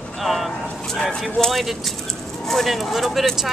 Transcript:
If you're willing to put in a little bit of time.